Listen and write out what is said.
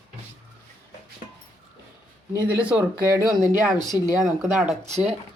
ഇനി ഇതിൽ സുർക്കയുടെ ഒന്നിന്റെ ആവശ്യമില്ല. നമുക്കിത് അടച്ച്